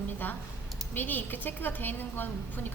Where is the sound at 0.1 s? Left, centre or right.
Left.